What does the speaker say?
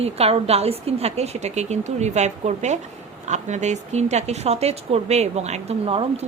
কারোর ডাল স্কিন থাকে সেটাকে কিন্তু রিভাইভ করবে, আপনাদের স্কিনটাকে সতেজ করবে এবং একদম নরম।